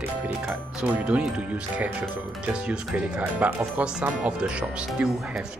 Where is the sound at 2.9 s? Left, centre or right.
Right.